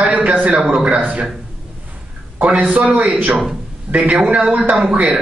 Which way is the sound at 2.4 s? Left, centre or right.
Right.